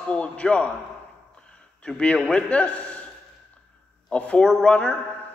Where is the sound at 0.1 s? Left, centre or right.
Left.